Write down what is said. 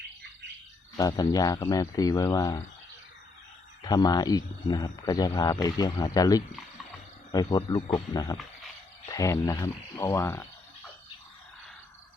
แต่สัญญากับแม่ซีไว้ว่า ถ้ามาอีกนะครับ ก็จะพาไปเที่ยวหาจารึก ไปพดลูกกบนะครับ แทนนะครับ เพราะว่า